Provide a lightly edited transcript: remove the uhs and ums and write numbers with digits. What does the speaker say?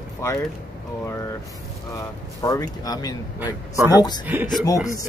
Fired or barbecue. I mean, like smoked.